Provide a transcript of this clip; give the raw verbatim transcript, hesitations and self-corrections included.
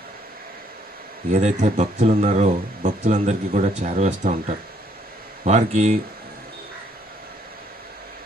ఏదైతే భక్తులు ఉన్నారో భక్తులందరికీ కూడా చేరవేస్తూ ఉంటారు. వారికి.